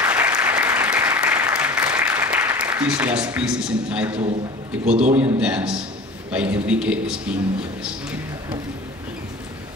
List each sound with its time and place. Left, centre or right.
0.0 s applause: centre
4.8 s a man's voice: right
5.1 s a man's voice: centre